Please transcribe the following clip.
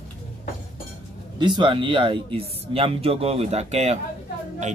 This one here is Nyamjogo with Akeyo. I